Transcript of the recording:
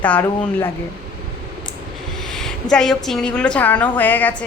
দারুণ লাগে। যাই হোক, চিংড়িগুলো ছাড়ানো হয়ে গেছে।